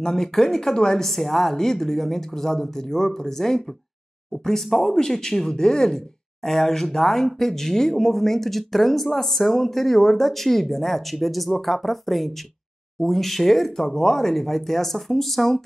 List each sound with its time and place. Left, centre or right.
0.0 s a woman's voice: centre